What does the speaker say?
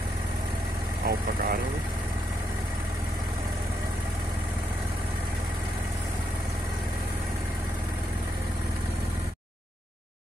Alto pra caramba.